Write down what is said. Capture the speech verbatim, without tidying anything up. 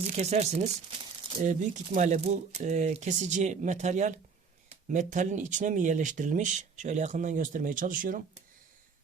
Kesersiniz. E, büyük ihtimalle bu e, kesici materyal metalin içine mi yerleştirilmiş? Şöyle yakından göstermeye çalışıyorum.